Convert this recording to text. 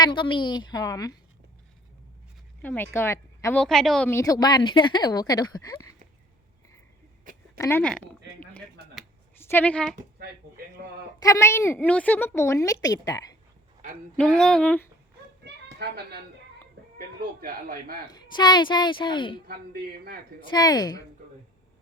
านก็มีหอม Oh my god อะโวคาโดมีทุกบ้าน อะโวคาโด อันนั้นอ่ะ ปลูกเองนะเม็ดมันอ่ะ ใช่ไหมคะ ใช่ปลูกเองรอ ทำไมหนูซื้อมาปลูกมันไม่ติดอ่ะ อัน หนูงง ถ้ามันอันเป็นลูกจะอร่อยมาก ใช่ใช่ใช่ พันธุ์ดีมากถึงเอา ใช่ มันก็เลย